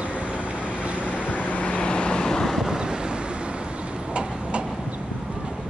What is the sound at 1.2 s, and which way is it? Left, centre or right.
Vehicle, left.